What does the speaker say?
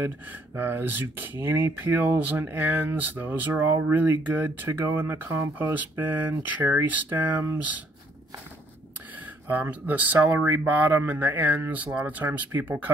Zucchini peels and ends, those are all really good to go in the compost bin. Cherry stems. The celery bottom and the ends, a lot of times people cut